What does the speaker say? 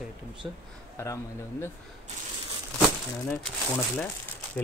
Items ಆರಾಮ. ಇದು வந்து பூனத்தில்.